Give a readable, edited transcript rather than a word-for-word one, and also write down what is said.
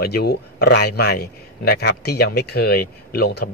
อายุรายใหม่นะครับที่ยังไม่เคยลงทะ